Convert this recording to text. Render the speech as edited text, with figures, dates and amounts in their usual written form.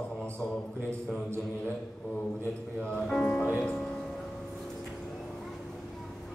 منصور بكلية الفنون الجميلة، وبديت ويا الفريق.